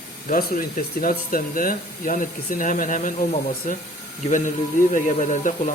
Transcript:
Gastrointestinal sistemde yan etkisinin hemen hemen olmaması, güvenilirliği ve gebelerde kullanımı.